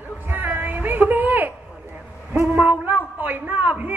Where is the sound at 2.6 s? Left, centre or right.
Right.